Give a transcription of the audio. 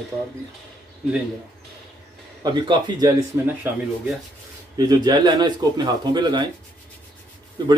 उतार दिया। लें जनाब, अभी काफ़ी जेल इसमें ना शामिल हो गया। ये जो जेल है ना, इसको अपने हाथों पे लगाएं, ये बड़ी।